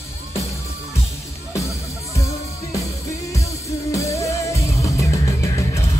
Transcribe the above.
Something feels deranged.